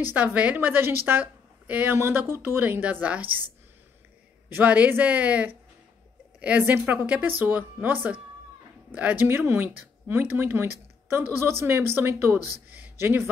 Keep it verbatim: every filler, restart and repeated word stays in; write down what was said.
Está velho, mas a gente está é, amando a cultura ainda, as artes. Juarez é, é exemplo para qualquer pessoa. Nossa, admiro muito, muito, muito, muito. Tanto os outros membros também todos. Genival.